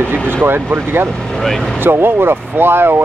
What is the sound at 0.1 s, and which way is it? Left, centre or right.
Speech, right.